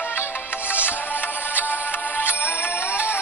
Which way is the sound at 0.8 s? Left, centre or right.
Left.